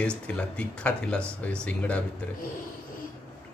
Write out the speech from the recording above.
ଥିଲା, ତୀଖା ଥିଲା ସେ ସିଙ୍ଗଡ଼ା ଭିତରେ।